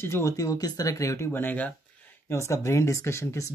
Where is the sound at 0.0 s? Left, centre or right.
Left.